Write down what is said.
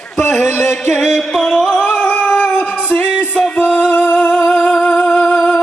पहले के पड़ोसी सब।